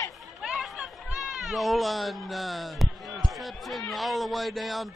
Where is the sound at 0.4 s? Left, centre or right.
Centre.